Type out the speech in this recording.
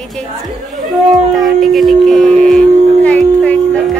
ହେଇଯାଇଛି, ତ ଟିକେ ଟିକେ ଲାଇଟ୍ ଫାଇଟ୍ ଲଗା।